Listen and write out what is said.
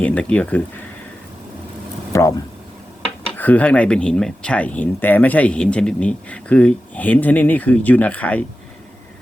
เห็นตะกี้ก็คือ ปลอม คือข้างในเป็นหินไหมใช่หิน แต่ไม่ใช่หินชนิดนี้ คือหินชนิดนี้คือยูนาไค